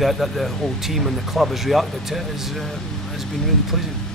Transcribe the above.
That the whole team and the club has reacted to it has been really pleasing.